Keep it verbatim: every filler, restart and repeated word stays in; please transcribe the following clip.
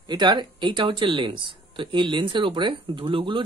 এটার এইটা হচ্ছে লেন্স। তো এই লেন্সের উপরে ধুলোগুলো।